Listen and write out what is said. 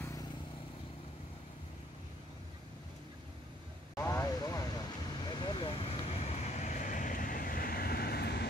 Đấy, đúng rồi. Hết luôn.